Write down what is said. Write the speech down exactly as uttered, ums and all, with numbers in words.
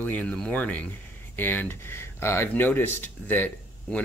In the morning, and uh, I've noticed that when